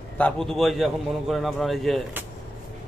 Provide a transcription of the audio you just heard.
তারপর দেবো এই যে এখন মনে করেন আপনার এই যে।